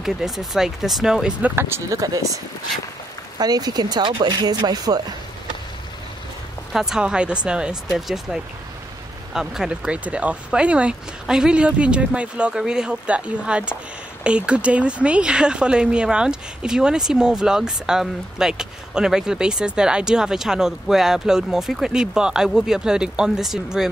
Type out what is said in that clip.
Goodness, it's like the snow is, look, actually look at this. I don't know if you can tell, but here's my foot. That's how high the snow is. They've just like kind of grated it off. But anyway, I really hope you enjoyed my vlog. I really hope that you had a good day with me, following me around. If you want to see more vlogs like on a regular basis, then I do have a channel where I upload more frequently, but I will be uploading on this room.